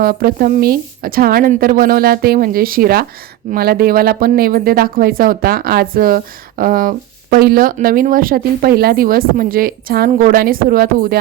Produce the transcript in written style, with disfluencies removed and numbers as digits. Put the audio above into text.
प्रथम मी चहानंतर बनवला ते म्हणजे शिरा. मला देवाला पण नैवेद्य दाखवायचा होता. आज पहिलं नवीन वर्षातील पहिला दिवस म्हणजे छान गोडाने सुरुवात होऊ द्या.